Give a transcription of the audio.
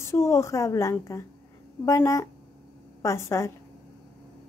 Su hoja blanca van a pasar.